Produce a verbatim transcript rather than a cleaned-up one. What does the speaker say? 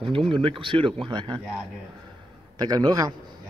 Cũng nhúng vô nước chút xíu được không thầy ha? Dạ được. Thầy cần nước không?